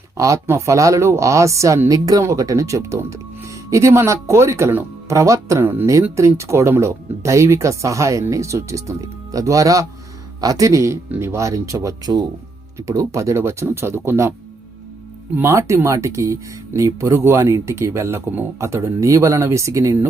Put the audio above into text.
ఆత్మ ఫలాలలో ఆశ నిగ్రహం ఒకటని చెబుతోంది. ఇది మన కోరికలను, ప్రవర్తనను నియంత్రించుకోవడంలో దైవిక సహాయాన్ని సూచిస్తుంది. తద్వారా అతిని నివారించవచ్చు. ఇప్పుడు 17వ వచనం చదువుకుందాం. మాటి మాటికి నీ పొరుగువాని ఇంటికి వెళ్ళకుము, అతడు నీ వలన విసిగి నిన్ను.